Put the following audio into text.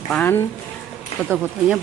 Depan foto-fotonya.